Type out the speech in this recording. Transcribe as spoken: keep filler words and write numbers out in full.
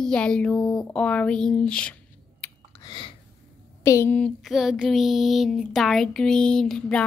Yellow, orange, pink, green, dark green, brown.